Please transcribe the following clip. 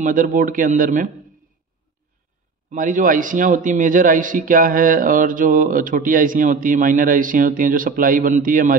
Motherboard के अंदर में हमारी जो आईसियाँ होती हैं, मेजर आईसी क्या है और जो छोटी आईसियाँ होती हैं, माइनर आईसियाँ होती हैं, जो सप्लाई बनती है हमारी।